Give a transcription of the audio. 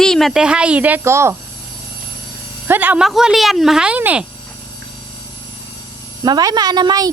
มาแต่ไฮ่เด้ก็ เพิ่นเอาหมากหัวเลียนมาให้แน่ มาไว้มาอนามัย